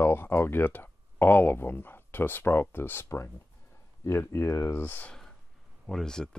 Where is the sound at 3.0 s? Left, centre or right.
Left.